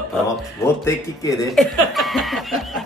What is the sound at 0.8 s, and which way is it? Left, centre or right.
Speech, centre.